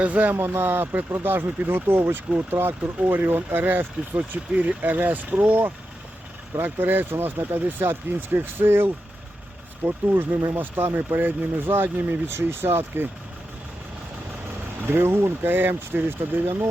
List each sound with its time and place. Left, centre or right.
0.0 s speech: right
0.3 s speech: right
14.9 s speech: right